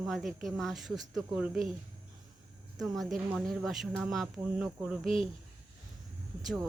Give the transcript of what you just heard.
তোমাদেরকে মা সুস্থ করবে, তোমাদের মনের বাসনা মা পূর্ণ করবে। জয়।